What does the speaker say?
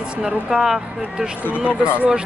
На руках, то, что много сложно.